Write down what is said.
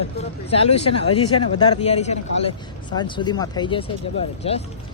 ચાલુ છે ને હજી છે ને વધારે તૈયારી છે ને કાલે સાંજ સુધીમાં થઈ જશે જબરજસ્ત.